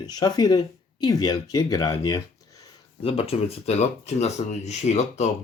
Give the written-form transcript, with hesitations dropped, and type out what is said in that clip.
Szafiry i wielkie granie. Zobaczymy, czym nas dzisiaj lotto.